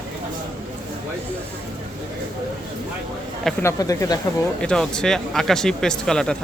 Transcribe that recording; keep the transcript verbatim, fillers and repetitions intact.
এখন আপনাদেরকে দেখাবো, এটা হচ্ছে আকাশি পেস্ট কালারটা।